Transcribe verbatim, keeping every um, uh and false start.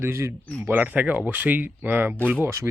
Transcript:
কিছু বলার থাকে অবশ্যই বলবো, অসুবিধা।